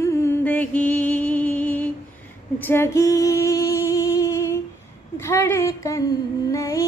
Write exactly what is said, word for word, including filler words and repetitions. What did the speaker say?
जिंदगी जगी धड़कन नई।